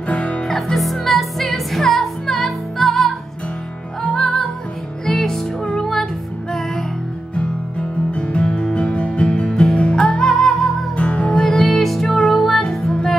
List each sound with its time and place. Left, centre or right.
0.5 s music: centre
8.1 s music: left
11.0 s music: left
11.4 s music: centre